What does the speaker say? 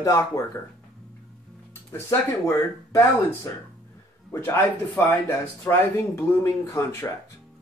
Dockworker. The second word, balancer, which I've defined as thriving, blooming contract.